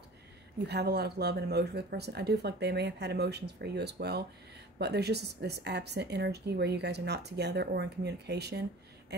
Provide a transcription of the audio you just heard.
You have a lot of love and emotion for the person. I do feel like they may have had emotions for you as well, but there's just this absent energy where you guys are not together or in communication.